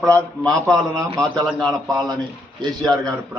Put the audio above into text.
మా పాలన, మా తెలంగాణ పాలనని కేసీఆర్ గారు.